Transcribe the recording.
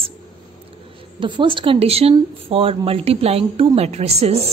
The first condition for multiplying two matrices.